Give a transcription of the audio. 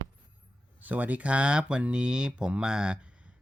สวัสดีครับ วันนี้ผมมา